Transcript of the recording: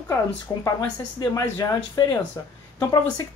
Claro, não se compara um SSD, mas já é uma diferença. Então, para você que